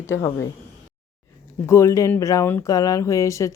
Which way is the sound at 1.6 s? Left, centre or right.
Centre.